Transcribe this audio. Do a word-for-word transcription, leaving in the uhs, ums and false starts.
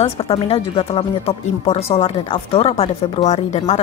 Pertamina juga telah menyetop impor solar dan avtur pada Februari dan Maret.